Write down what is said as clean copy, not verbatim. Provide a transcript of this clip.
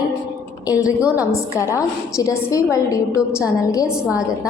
ಎಲ್ರಿಗೂ ನಮಸ್ಕಾರ. ಚಿರಸ್ವಿ world YouTube ಚಾನಲ್ಗೆ ಸ್ವಾಗತ.